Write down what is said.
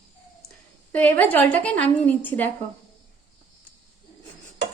তো এবার জলটাকে নামিয়ে নিচ্ছি, দেখো।